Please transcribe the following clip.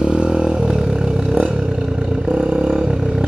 (no speech)